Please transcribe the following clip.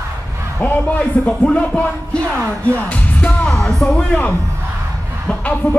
Our bicycle pull up on car, yeah. Star, so we have. My Africa.